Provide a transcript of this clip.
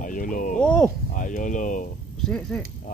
Ayo lo. Oh. Ayo lo. Sik, sik.